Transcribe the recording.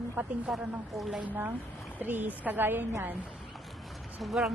Katingkaran ng kulay ng trees, kagaya niyan. Sobrang